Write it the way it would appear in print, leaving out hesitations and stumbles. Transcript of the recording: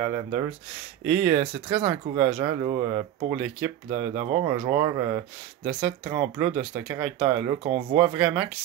Islanders. Et c'est très encourageant là, pour l'équipe d'avoir un joueur de cette trempe-là, de ce caractère-là, qu'on voit vraiment qu'il